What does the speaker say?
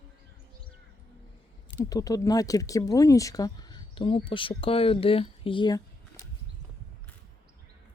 Тут одна тільки брунічка, тому пошукаю, де є.